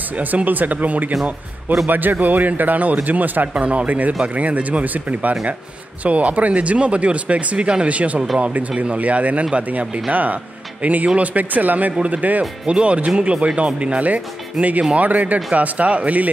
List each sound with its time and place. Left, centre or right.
0.5 s a man's voice: right
5.3 s a man's voice: right
12.6 s speech: right